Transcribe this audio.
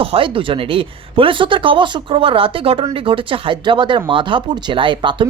হয় দুজনেরই। পুলিশ সূত্রের খবর, শুক্রবার রাতে ঘটনাটি ঘটেছে হায়দ্রাবাদের মাধাপুর জেলায়। প্রাথমিক